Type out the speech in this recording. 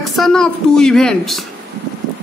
Of two events.